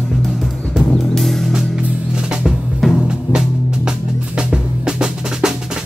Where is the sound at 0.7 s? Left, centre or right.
Centre.